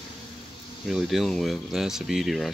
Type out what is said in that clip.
really dealing with. But that's a beauty right